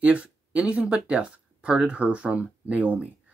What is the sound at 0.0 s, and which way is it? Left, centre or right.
Speech, centre.